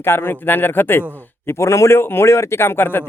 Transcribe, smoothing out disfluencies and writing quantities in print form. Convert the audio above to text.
कार्बनिक दाणेदार खत आहे. हो, हो. ही पूर्ण मुळीवरती काम करतात.